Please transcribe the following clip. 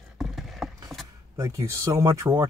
Thank you so much for watching.